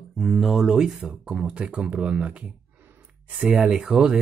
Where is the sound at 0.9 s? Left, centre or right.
Right.